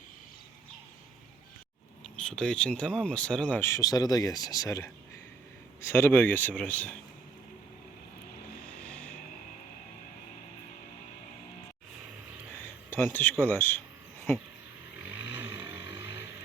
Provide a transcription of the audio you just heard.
Suda için tamam mı? Sarılar. Şu sarı da gelsin sarı. Sarı bölgesi burası. Tontişkolar.